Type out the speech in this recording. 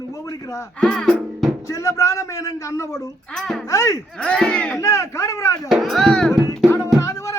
నువ్వునికి రా. చెల్ల ప్రాణమేనంగా అన్నవాడు. అన్నా కాడవరాజా, కాడవరాజు.